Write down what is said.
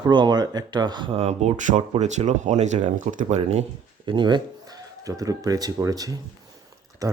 তারপরেও আমার একটা বোর্ড শর্ট পড়েছিল, অনেক জায়গায় আমি করতে পারিনি। এনিওয়ে যতটুকু পেরেছি করেছি।